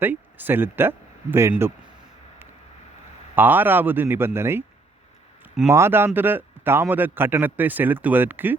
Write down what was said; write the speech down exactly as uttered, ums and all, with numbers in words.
செலுத்த வேண்டும். ஆறாவது நிபந்தனை, மாதாந்திர தாமத கட்டணத்தை செலுத்துவதற்கு.